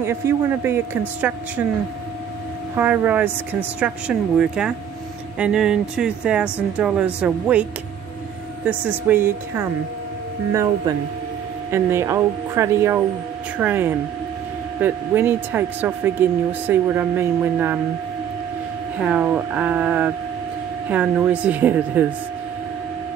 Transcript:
If you want to be a high-rise construction worker and earn $2,000 a week, this is where you come, Melbourne, in the old cruddy old tram. But when he takes off again, you'll see what I mean when how noisy it is.